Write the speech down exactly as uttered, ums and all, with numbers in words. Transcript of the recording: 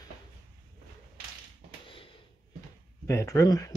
Bedroom.